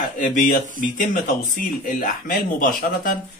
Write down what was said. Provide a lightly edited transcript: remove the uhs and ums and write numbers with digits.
بيتم توصيل الأحمال مباشرة.